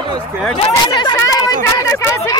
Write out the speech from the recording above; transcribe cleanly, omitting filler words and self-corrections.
Vocês fecharam a entrada da Casa Civil.